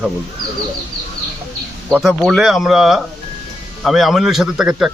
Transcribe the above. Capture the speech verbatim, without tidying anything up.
বলবো। কথা বলে আমরা আমি আমিনুলের সাথে তাকে।